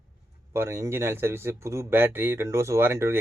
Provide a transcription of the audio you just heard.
பாருங்கள், engine oil service, புது battery, 2 வருஷம் வாரண்டி.